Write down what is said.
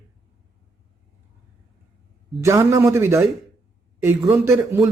জাহান্নাম হতে বিদায় এই গ্রন্থের মূল।